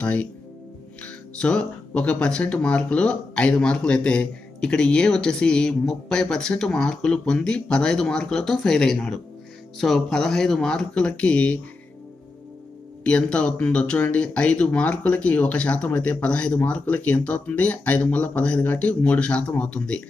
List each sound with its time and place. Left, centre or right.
0.0 s speech: centre
13.0 s speech: centre